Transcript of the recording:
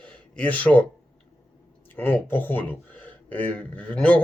І що? Ну, по ходу. В нього.